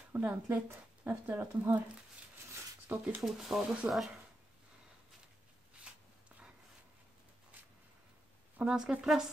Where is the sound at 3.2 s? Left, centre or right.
Right.